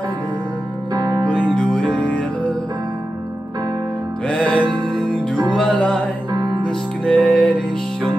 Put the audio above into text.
Bring du Ehre, denn du allein bist gnädig und